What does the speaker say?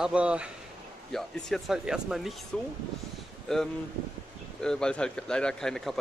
Aber ja, ist jetzt halt erstmal nicht so, weil es halt leider keine